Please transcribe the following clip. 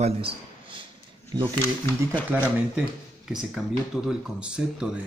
Lo que indica claramente que se cambió todo el concepto de